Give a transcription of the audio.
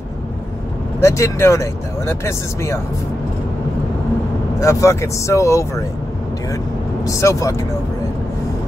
That didn't donate, though, and that pisses me off. I'm fucking so over it, dude. I'm so fucking over it.